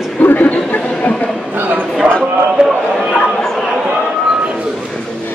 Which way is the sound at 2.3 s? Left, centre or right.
Centre.